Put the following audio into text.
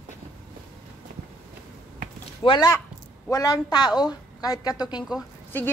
Wala. Walang tao. Kahit katukin ko. Sige.